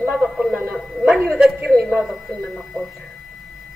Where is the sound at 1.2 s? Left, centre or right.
Centre.